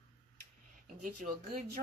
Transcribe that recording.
And get you a good drink.